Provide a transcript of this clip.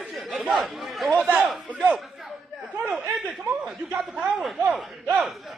Come on. Don't hold back. Let's go. Ricardo, end it. Come on. You got the power. Go. Go.